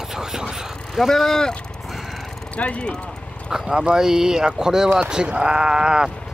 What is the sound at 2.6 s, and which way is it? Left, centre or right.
Speech, left.